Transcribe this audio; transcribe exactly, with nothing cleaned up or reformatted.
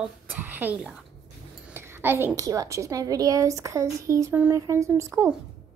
Taylor. I think he watches my videos because he's one of my friends from school.